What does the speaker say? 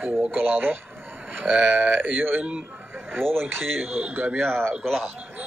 Uu ogolaado iyo in loolankii hogaamiyaha golaha.